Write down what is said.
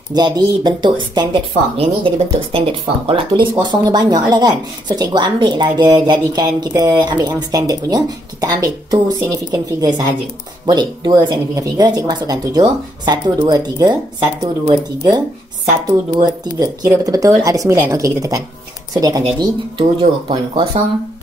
Jadi bentuk standard form. Yang ni jadi bentuk standard form. Kalau nak tulis kosongnya banyak lah kan. So cikgu ambil lah dia, jadikan kita ambil yang standard punya. Kita ambil two significant figure sahaja. Boleh? Dua significant figure. Cikgu masukkan 7, 1, 2, 3, 1, 2, 3, 1, 2, 3. Kira betul-betul ada 9. Okey, kita tekan. So dia akan jadi 7.0.